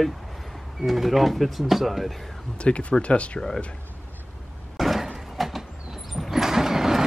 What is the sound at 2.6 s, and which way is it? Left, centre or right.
Speech, left.